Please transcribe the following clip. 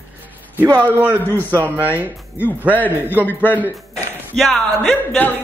You always want to do something, man. You pregnant. You gonna be pregnant? Y'all, this belly.